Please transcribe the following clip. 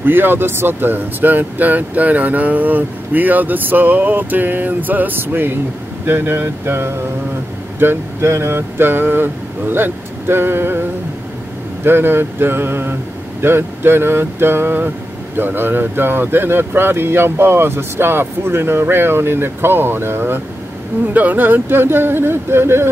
We are the Sultans, dun dun dun dun dun. We are the Sultans of Swing. Dun dun dun dun dun dun dun dun dun dun dun dun dun dun dun dun dun. Then the crowd of young boys will start fooling around in the corner. Dun dun dun dun dun dun.